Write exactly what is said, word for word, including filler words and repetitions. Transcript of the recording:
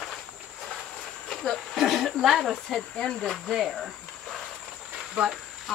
The lattice had ended there, but